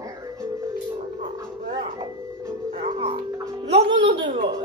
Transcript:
No, no, no, no.